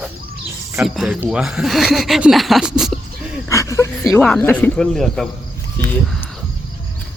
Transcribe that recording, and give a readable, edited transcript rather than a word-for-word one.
ขัดใจผัว นาน สีหวานเลย เป็นคนเลือกกับสี